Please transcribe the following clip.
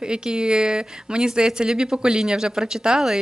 Які, мені здається, любі покоління вже прочитали.